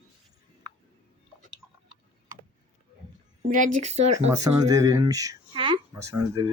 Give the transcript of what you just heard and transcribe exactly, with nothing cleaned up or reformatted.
Birazcık zor Şu masanız oturuyor. devrilmiş. Ha? Masanız devrilmiş.